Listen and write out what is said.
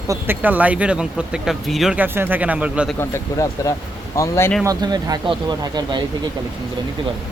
প্রত্যেকটা লাইভের এবং প্রত্যেকটা ভিডিওর ক্যাপশনে থাকা নাম্বারগুলোতে কন্ট্যাক্ট করে আপনারা অনলাইনের মাধ্যমে ঢাকা অথবা ঢাকার বাইরে থেকে কালেকশনগুলো নিতে পারবেন।